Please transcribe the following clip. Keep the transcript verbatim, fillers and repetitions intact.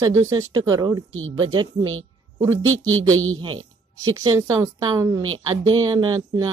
सदुसठ करोड़ की बजट में वृद्धि की गई है। शिक्षण संस्थाओं में अध्ययनरत।